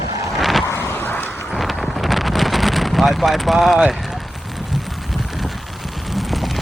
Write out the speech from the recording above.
ไป ไป ไป